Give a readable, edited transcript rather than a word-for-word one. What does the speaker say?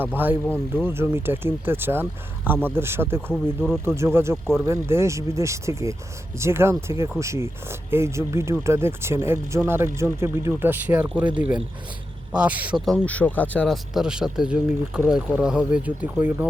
ভাই বন্ধু জমিটা কিনতে চান, আমাদের সাথে খুবই দ্রুত যোগাযোগ করবেন। দেশ বিদেশ থেকে যেখান থেকে খুশি এই যে ভিডিওটা দেখছেন, একজন আরেকজনকে ভিডিওটা শেয়ার করে দিবেন। 5 শতাংশ কাঁচা রাস্তার সাথে জমি বিক্রয় করা হবে। যদি কোনো